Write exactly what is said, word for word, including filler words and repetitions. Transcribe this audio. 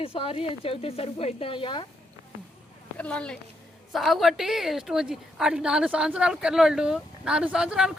Sorry అని చెబితే సరిపోయిందా అయ్యా? పిల్లల్ని సాగుకొట్టి ఇష్టం వచ్చి వాళ్ళు నాలుగు సంవత్సరాల పిల్లోళ్ళు, నాలుగు సంవత్సరాలు.